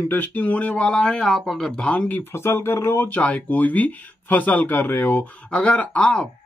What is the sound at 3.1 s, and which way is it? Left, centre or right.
Speech, left.